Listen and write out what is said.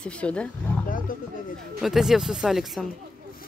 И все, да? Да, только говядина. Это Зевсу с Алексом.